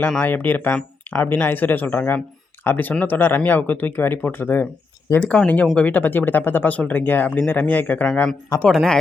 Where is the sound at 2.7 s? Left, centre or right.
Left.